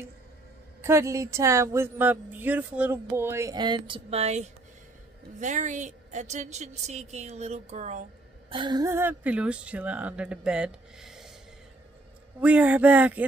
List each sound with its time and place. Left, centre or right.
0.8 s a woman's voice: centre
12.4 s speech: centre